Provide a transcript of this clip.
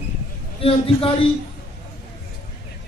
के अधिकारी।